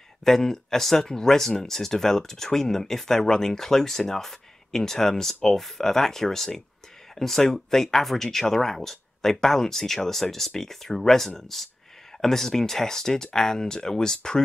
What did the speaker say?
then a certain resonance is developed between them if they're running close enough in terms of accuracy. And so they average each other out. They balance each other, so to speak, through resonance. And this has been tested and was proven.